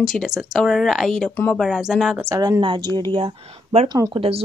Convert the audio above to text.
Da tsatstsauran ra'ayi da kuma barazana ga tsaron Najeriya. Barkanku da zuwa.